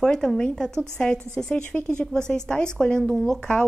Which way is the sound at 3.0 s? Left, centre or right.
Centre.